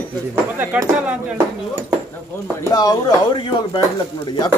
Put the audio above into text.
ಮತ್ತೆ ಕಟ್ಸಲ್ಲ ಅಂತ ಹೇಳ್ತೀನಿ ನೀವು. ಇಲ್ಲ, ಅವ್ರಿಗೆ ಇವಾಗ ಬ್ಯಾಡ್ ಲಕ್ ನೋಡಿ. ಯಾಕೆ?